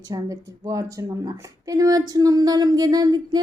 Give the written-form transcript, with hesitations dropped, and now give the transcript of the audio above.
Geçerlidir bu açılımlar. Benim açılımlarım genellikle.